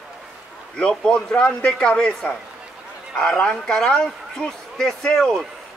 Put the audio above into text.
Lo pondrán de cabeza, arrancarán sus deseos.